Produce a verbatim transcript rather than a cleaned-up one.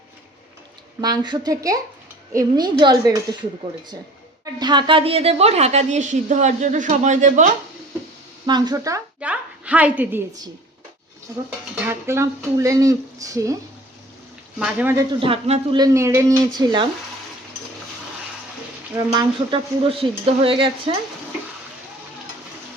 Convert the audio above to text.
মাংস থেকে এমনি জল বেরোতে শুরু করেছে। ঢাকা দিয়ে দেব, ঢাকা দিয়ে সিদ্ধ হওয়ার জন্য সময় দেব। মাংসটা হাইতে দিয়েছি। এখন ঢাকনা তুলে নিচ্ছি। মাঝে মাঝে একটু ঢাকনা তুলে নেড়ে নিয়েছিলাম। এবার মাংসটা পুরো সিদ্ধ হয়ে গেছে।